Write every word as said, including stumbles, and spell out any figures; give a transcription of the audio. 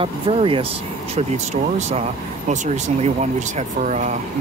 Various tribute stores. Uh, most recently, one we just had for uh,